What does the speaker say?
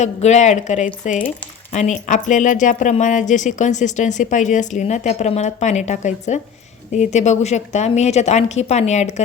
सगळं ॲड करायचं आहे आणि आपल्याला ज्या प्रमाणात जशी कन्सिस्टन्सी पाहिजे असली ना, त्या प्रमाणात पाणी टाकायचं. इथे बघू शकता, मी ह्याच्यात आणखी पाणी ॲड.